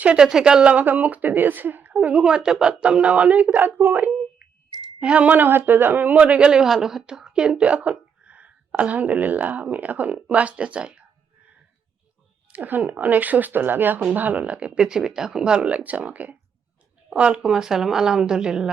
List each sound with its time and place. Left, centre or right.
0.0 s speech: centre
4.9 s speech: centre
12.5 s speech: right